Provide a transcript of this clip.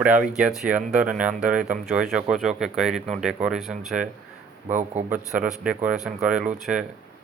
આપણે આવી ગયા છીએ અંદર અને અંદર તમે જોઈ શકો છો કે કઈ રીતનું ડેકોરેશન છે. બહુ ખૂબ જ સરસ ડેકોરેશન કરેલું છે.